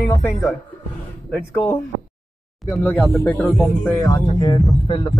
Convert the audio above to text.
Of enjoy, let's go. हम लोग यहाँ पे पेट्रोल पंप पे आ चुके हैं, तो फिल।